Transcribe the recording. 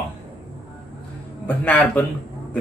Bahnar bơ̆n.